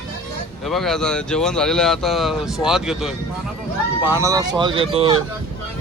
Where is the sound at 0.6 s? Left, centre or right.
Centre.